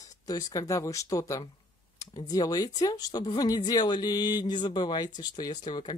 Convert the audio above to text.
То есть, когда вы что-то делаете, что бы вы ни делали, и не забывайте, что если вы